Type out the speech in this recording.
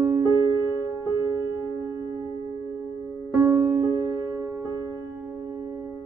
(no speech)